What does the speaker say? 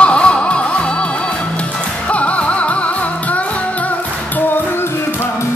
오늘 밤.